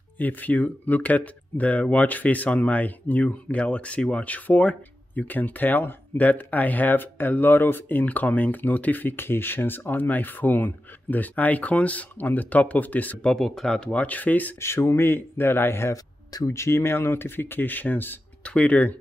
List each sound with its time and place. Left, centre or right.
0.2 s speech: left
9.1 s speech: left
13.2 s speech: centre
13.9 s speech: left
14.6 s speech: left
16.4 s speech: left
18.4 s speech: left